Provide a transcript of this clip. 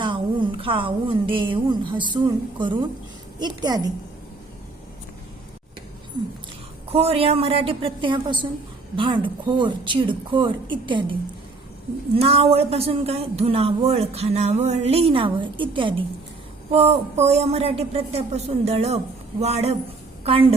जाऊन, खाऊन, देऊन, हसून, करून इत्यादी. खोर या मराठी प्रत्ययापासून भांडखोर, चिडखोर इत्यादी. नावळपासून काय? धुनावळ, खानावळ, लिहिणावळ इत्यादी. प प या मराठी प्रत्ययापासून दळप, वाढप, कांडप.